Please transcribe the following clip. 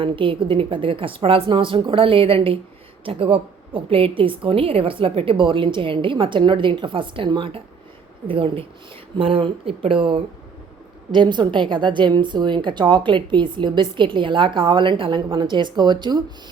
Cake దీనికి పెద్దగా కష్టపడాల్సిన అవసరం కూడా లేదండి. చక్కగా ఒక ప్లేట్ తీసుకొని రివర్స్లో పెట్టి బోర్లింగ్ చేయండి. మా చిన్నోడు దీంట్లో ఫస్ట్ అనమాట. ఇదిగోండి, మనం ఇప్పుడు జెమ్స్ ఉంటాయి కదా, జెమ్స్ ఇంకా చాక్లెట్ పీసులు, బిస్కెట్లు ఎలా కావాలంటే అలా మనం చేసుకోవచ్చు.